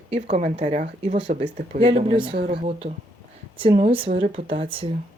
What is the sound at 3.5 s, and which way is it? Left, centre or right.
Speech, centre.